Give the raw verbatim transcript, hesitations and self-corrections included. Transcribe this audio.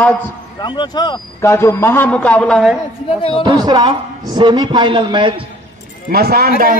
आज का जो महामुकाबला है, दूसरा सेमीफाइनल मैच मसान डांग।